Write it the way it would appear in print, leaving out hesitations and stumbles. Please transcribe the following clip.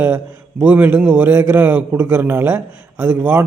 பூமியிலிருந்து 1 ஏக்கரை கொடுக்கறனால அதுக்கு வாட்டர்.